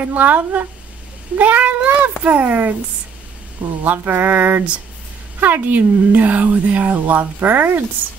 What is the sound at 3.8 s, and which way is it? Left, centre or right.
Mantra, right.